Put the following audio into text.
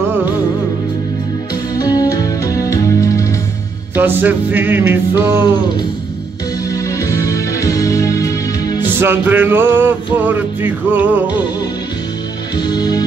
Θα σε θυμηθώ σαν τρελό φορτηγό.